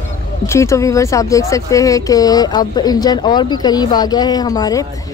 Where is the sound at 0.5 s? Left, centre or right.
Centre.